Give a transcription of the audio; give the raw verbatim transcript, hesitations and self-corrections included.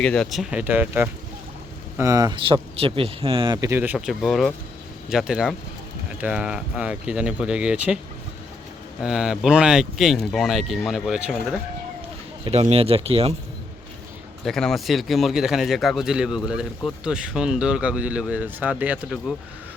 যাচ্ছে। এটা একটা সবচেয়ে পৃথিবীতে সবচেয়ে বড় জাতের আম। এটা কি জানি ভুলে গিয়েছি, Brunei king, Brunei king মনে পড়েছে বন্ধুরা। এটা মিয়াজাকি আম। দেখেন আমার সিল্কি মুরগি, দেখেন এই যে কাগজি লেবুগুলো, দেখেন কত সুন্দর কাগজি লেবু। ছাদে এতটুকু।